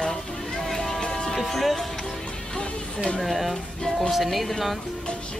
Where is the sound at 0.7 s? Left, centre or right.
Centre.